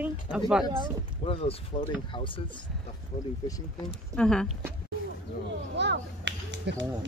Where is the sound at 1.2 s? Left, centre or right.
Left.